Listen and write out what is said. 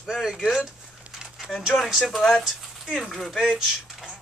Very good. And joining Simple Hat in Group H.